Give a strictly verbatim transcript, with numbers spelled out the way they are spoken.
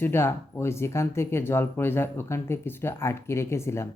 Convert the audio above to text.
কিছুটা ওই যেখান থেকে জল পড়ে যায় ওখান থেকে কিছুটা আটকে রেখেছিলাম।